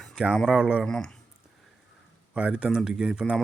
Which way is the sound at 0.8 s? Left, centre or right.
Centre.